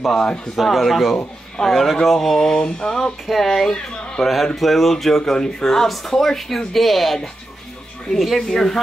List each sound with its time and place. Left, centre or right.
0.1 s a sound: centre
0.6 s speech: centre
2.1 s a sound: centre
3.3 s speech: centre
3.7 s speech: centre
4.2 s speech: centre